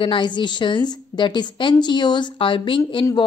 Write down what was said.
Organizations, that is NGOs, are being involved.